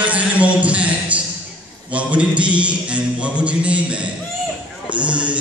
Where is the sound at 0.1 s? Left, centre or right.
Centre.